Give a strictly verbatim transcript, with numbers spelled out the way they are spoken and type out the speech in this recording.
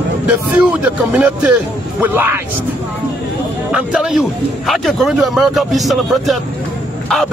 They fuel the community with lies. I'm telling you, how can going to America be celebrated?